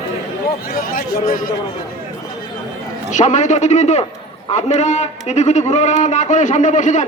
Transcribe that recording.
সম্মানিত অতিথিবৃন্দ, আপনারা এদিক ওদিক ঘোরাফেরা না করে সামনে বসে যান।